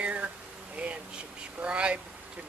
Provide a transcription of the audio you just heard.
And subscribe to